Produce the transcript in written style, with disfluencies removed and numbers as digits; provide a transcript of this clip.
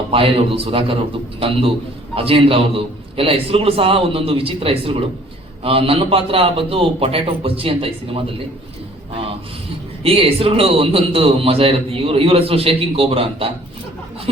ಪಾಯಲ್ ಅವ್ರದ್ದು, ಸುಧಾಕರ್ ಅವ್ರದ್ದು, ನಂದು, ಅಜೇಂದ್ರ ಅವ್ರದ್ದು ಎಲ್ಲ ಹೆಸರುಗಳು ಸಹ ಒಂದೊಂದು ವಿಚಿತ್ರ ಹೆಸರುಗಳು. ನನ್ನ ಪಾತ್ರ ಬಂದು ಪೊಟ್ಯಾಟೊ ಬಚ್ಚಿ ಅಂತ ಈ ಸಿನಿಮಾದಲ್ಲಿ. ಹೀಗೆ ಹೆಸರುಗಳು ಒಂದೊಂದು ಮಜಾ ಇರುತ್ತೆ. ಇವ್ರ ಹೆಸರು ಶೇಕಿಂಗ್ ಕೋಬ್ರಾ ಅಂತ.